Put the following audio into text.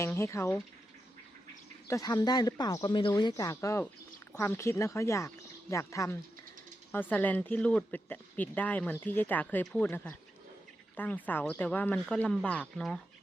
งให้เขา จะทำได้หรือเปล่าก็ไม่รู้ยายจ๋าก็ความคิดนะคะอยากทำเอาสแลนที่รูดปิดได้เหมือนที่ยายจ๋าเคยพูดนะคะ ตั้งเสาแต่ว่ามันก็ลำบากเนาะ